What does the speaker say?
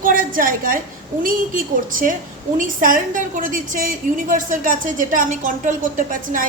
করার জায়গায় উনি কি করছে, উনি স্যারেন্ডার করে দিচ্ছে ইউনিভার্সের কাছে, যেটা আমি কন্ট্রোল করতে পারছি না।